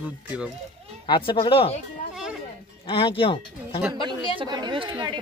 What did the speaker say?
दूध पी बाबू। हाथ से पकड़ो। हाँ क्यों?